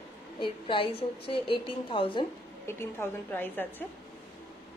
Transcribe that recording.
এর প্রাইস হচ্ছে 18,000, 18,000 প্রাইস আছে।